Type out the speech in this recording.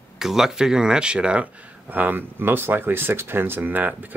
Good luck figuring that shit out. Most likely 6 pins in that because